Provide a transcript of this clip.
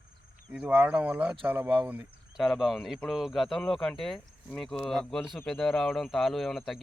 ఇది వాడడం వల్ల చాలా బాగుంది. చాలా బాగుంది. ఇప్పుడు గతంలో కంటే మీకు గొలుసు పెద్దగా రావడం, తాలు ఏమైనా తగ్గి.